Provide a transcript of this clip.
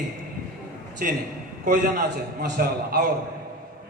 চিনি। কয়জন আছে? মাশাআল্লাহ। আর?